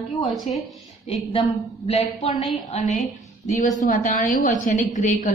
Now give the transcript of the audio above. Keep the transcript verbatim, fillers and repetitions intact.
કેવું હોય છે? એકદમ બ્લેક પણ નહીં અને દિવસનું વાતાવરણ એવું હોય છે અને ગ્રે કલર.